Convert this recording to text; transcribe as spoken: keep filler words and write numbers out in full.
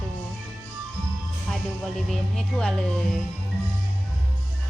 ดู พาดูบริเวณให้ทั่วเลย